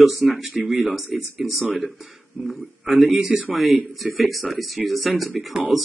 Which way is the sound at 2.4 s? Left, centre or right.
Centre.